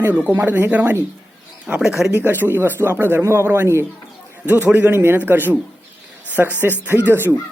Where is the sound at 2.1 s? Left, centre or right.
Right.